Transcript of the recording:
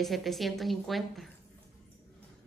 750.